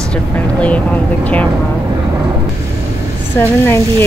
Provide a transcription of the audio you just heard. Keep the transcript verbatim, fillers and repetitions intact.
Differently on the camera. seven ninety-eight.